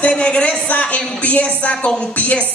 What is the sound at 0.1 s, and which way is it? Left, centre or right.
Speech, left.